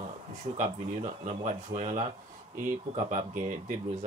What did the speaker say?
jou k ap vini yo, nan mwa jwen an la, e pou kapab gen deblozay.